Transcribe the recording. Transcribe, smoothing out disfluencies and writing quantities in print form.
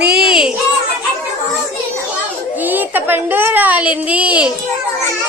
ఈత పండు రాలింది.